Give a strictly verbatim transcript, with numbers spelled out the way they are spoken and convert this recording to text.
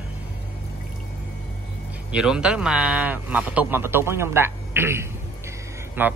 និយាយរួមទៅមកមកបន្ទប់មកបន្ទប់ហ្នឹងខ្ញុំដាក់មក។